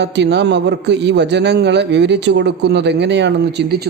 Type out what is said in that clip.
നാം അവർക്ക് ഈ വചനങ്ങളെ വിവരിച്ചു കൊടുക്കുന്നത് എങ്ങനെയാണെന്ന് ചിന്തിച്ചു.